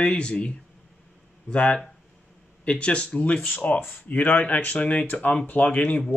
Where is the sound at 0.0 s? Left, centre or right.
Centre.